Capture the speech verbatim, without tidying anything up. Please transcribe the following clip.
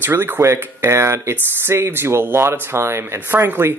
It's really quick, and it saves you a lot of time, and frankly,